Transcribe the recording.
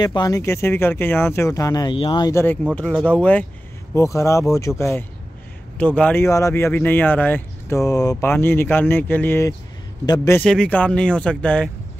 ये पानी कैसे भी करके यहाँ से उठाना है। यहाँ इधर एक मोटर लगा हुआ है, वो ख़राब हो चुका है, तो गाड़ी वाला भी अभी नहीं आ रहा है। तो पानी निकालने के लिए डब्बे से भी काम नहीं हो सकता है।